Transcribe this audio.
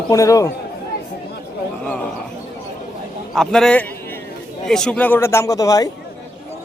15। আপনার এই শুকনা গরুটার দাম কত ভাই?